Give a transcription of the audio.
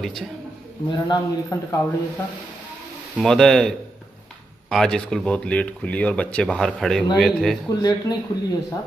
परिचय? मेरा नाम नीलकंठ कावड़े है सर। महोदय, आज स्कूल बहुत लेट खुली और बच्चे बाहर खड़े हुए थे। स्कूल लेट नहीं खुली है सर।